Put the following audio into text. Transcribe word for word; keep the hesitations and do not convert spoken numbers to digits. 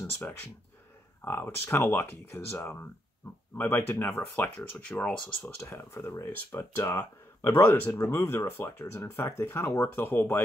Inspection, uh, which is kind of lucky because um, my bike didn't have reflectors, which you are also supposed to have for the race. But uh, my brothers had removed the reflectors, and in fact, they kind of worked the whole bike.